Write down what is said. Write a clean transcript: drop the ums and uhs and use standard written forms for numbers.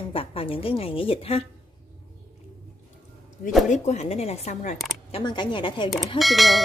Vặt vào những cái ngày nghỉ dịch ha. Video clip của Hạnh đến đây là xong rồi. Cảm ơn cả nhà đã theo dõi hết video.